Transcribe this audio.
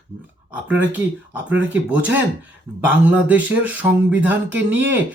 আপনারা কি বোঝেন বাংলাদেশের সংবিধানকে নিয়ে?